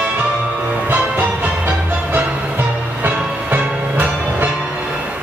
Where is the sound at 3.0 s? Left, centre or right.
Right.